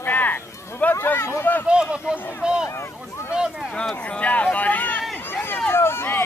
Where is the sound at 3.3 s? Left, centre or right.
Centre.